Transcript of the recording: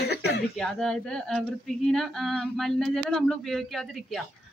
ശ്രദ്ധിക്കുക. അതായത് വൃത്തിഹീന മലിനജലം നമ്മൾ ഉപയോഗിക്കാതിരിക്കുക.